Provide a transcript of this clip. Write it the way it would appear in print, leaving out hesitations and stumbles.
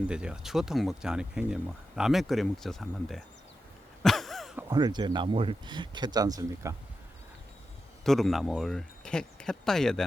근데 제가 추어탕 먹자 하니까 형님 뭐 라면 끓여 먹자 샀는데 오늘 제 나물 캤지 않습니까? 두릅나물 캤다 해야 되나?